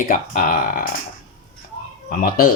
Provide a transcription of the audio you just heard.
กับ มอเตอร์